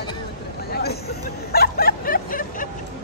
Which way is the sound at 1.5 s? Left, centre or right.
Left.